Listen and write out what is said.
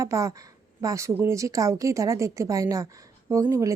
বা বাসু গুরুজি কাউকেই তারা দেখতে পায় না। অগ্নি বলে,